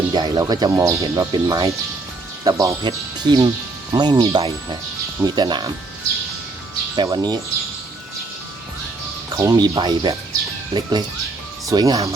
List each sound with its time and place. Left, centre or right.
0.1 s speech: centre
6.9 s speech: centre
9.3 s speech: centre